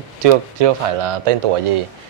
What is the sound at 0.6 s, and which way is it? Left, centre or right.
Speech, right.